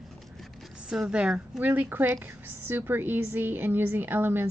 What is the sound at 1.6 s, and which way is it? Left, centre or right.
A woman's voice, right.